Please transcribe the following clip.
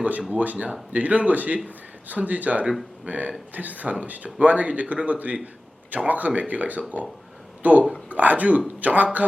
것이 무엇이냐? 이런 것이 선지자를 테스트하는 것이죠. 만약에 이제 그런 것들이 정확하게 몇 개가 있었고 또 아주 정확하게.